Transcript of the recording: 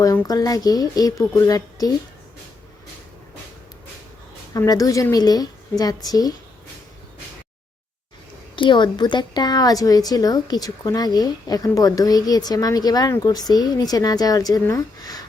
ভয়ঙ্কর লাগে এই পুকুর ঘাটটি। আমরা দুজন মিলে যাচ্ছি। কি অদ্ভুত একটা আওয়াজ হয়েছিল কিছুক্ষণ আগে, এখন বন্ধ হয়ে গিয়েছে। মামিকে বারণ করছি নিচে না যাওয়ার জন্য।